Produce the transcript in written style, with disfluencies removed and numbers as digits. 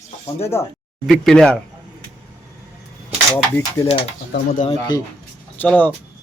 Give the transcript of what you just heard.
সঞ্জয় দা big player, সব big player, তার মধ্যে আমি ঠিক। চলো।